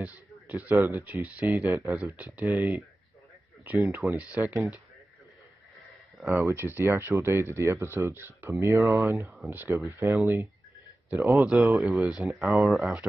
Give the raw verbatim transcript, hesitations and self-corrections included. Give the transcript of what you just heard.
Just thought I'd let you see that as of today, June twenty-second, uh, which is the actual day that the episodes premiere on, on Discovery Family, that although it was an hour after